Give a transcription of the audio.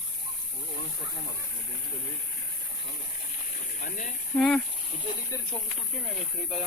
Onu satmam lazım. Anne, Hı. bu terlikleri çok ısıtıyorum ya ben sürekli.